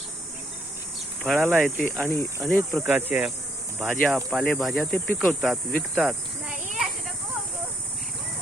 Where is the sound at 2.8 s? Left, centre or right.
Right.